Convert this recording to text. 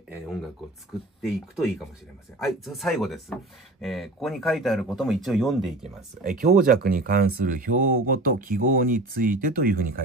音楽を作っていくといいかもしれません。はい、最後です。ここに書いてあることも一応読んでいきます。強弱に関する標語と記号についてというふうに書いて